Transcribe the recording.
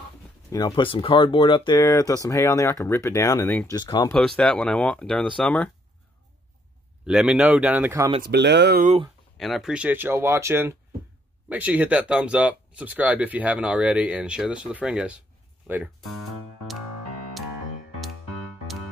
You know, put some cardboard up there, throw some hay on there. I can rip it down and then just compost that when I want during the summer. Let me know down in the comments below. And I appreciate y'all watching. Make sure you hit that thumbs up, subscribe if you haven't already, and share this with a friend, guys. Later.